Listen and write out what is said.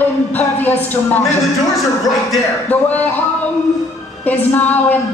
Impervious to magic. Man, the doors are right there. The way home is now in.